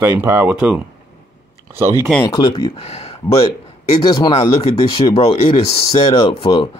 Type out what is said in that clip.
Power too. So he can't clip you. But it just, when I look at this shit, bro, it is set up for